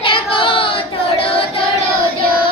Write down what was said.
ટકો થોડો થોડો.